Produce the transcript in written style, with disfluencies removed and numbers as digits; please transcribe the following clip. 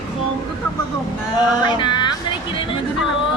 โฟมก็ต้องผสมนะ ใส่น้ำจะได้กินได้ลื่นคอ